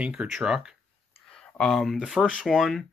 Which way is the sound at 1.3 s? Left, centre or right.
Centre.